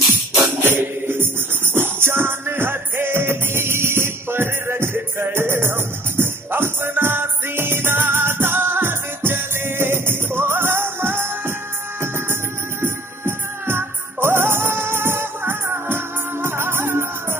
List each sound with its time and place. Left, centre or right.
0.3 s music: right
12.8 s music: right